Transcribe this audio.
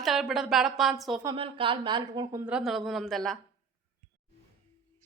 ಬಿಡೋದು ಬೇಡಪ್ಪ ಅಂತ ಸೋಫಾ ಮೇಲೆ ಕಾಲು ಮ್ಯಾಲೆ ಇಟ್ಕೊಂಡು ಕುಂದ್ರದು ನಡ್ದು ನಮ್ದೆಲ್ಲ.